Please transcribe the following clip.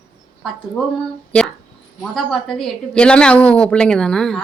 10 room. மொத பார்த்தது 8 பேர். எல்லாமே அவங்க பிள்ளைங்க தானா?